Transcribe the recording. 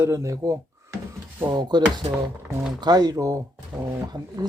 덜어내고 그래서 가위로 한